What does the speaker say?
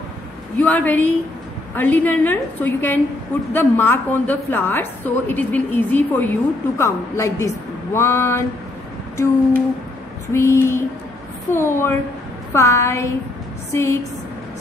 You are very early learner, so you can put the mark on the flowers, so it is will easy for you to count like this. 1, 2, 3, 4, 5, 6,